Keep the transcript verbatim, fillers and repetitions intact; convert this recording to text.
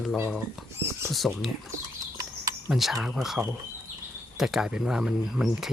รอผสมเนี่ย มันช้ากว่าเขา แต่กลายเป็นว่ามันมัน